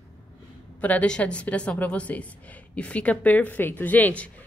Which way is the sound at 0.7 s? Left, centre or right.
Centre.